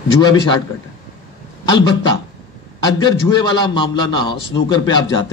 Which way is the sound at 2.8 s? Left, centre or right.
Centre.